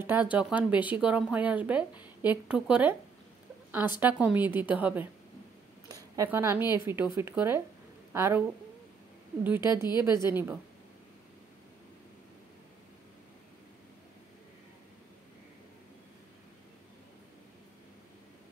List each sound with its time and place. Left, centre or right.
0.0 s speech: centre
4.0 s a woman's voice: centre
5.9 s a sound: centre
6.8 s a woman's voice: centre
9.4 s a woman's voice: centre